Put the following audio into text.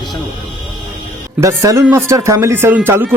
The Saloon Master Family Salon চালু।